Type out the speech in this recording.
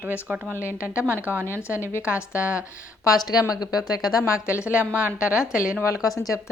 వేసుకోవటం వల్ల ఏంటంటే మనకి ఆనియన్స్ అనేవి కాస్త ఫాస్ట్గా మగ్గిపోతాయి కదా. మాకు తెలుసులే అమ్మ అంటారా, తెలియని వాళ్ళ కోసం చెప్తాను.